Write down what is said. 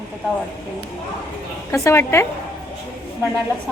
शांतता वाटते. कसं वाटतंय? मनाला.